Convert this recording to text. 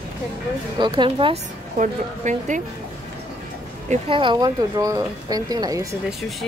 Canvas. Got canvas for painting. If have, I want to draw painting like yesterday, sushi.